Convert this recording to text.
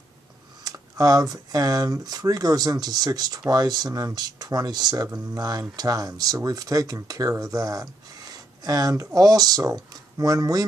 And 3 goes into 6 twice and into 27 9 times. So we've taken care of that. And also, when we